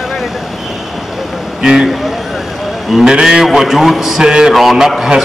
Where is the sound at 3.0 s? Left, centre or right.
Centre.